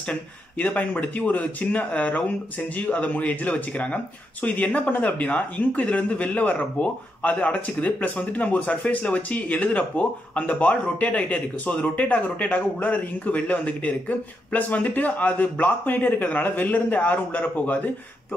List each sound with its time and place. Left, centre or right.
0.1 s speech: left